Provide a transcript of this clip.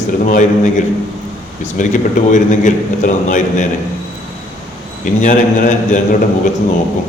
വിസ്മൃതമായിരുന്നെങ്കിൽ, വിസ്മരിക്കപ്പെട്ടു പോയിരുന്നെങ്കിൽ എത്ര നന്നായിരുന്നേനെ. ഇനി ഞാൻ എങ്ങനെ ജനങ്ങളുടെ മുഖത്ത് നോക്കും?